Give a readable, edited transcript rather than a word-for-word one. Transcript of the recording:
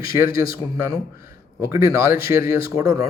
Share చేసుకుంటున్నాను. ఒకటి knowledge share చేసుకోవడం.